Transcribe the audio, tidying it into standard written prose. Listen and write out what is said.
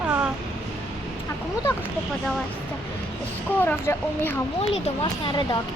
А кому також попадалася скоро вже у Мегамолі домашня редакція.